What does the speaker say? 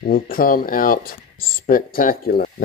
will come out spectacular.